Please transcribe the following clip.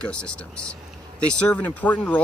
Ecosystems. They serve an important role.